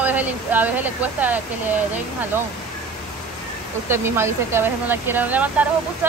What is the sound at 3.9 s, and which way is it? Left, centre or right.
Speech, centre.